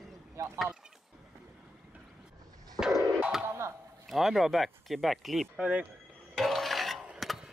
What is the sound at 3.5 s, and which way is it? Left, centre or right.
Chop, right.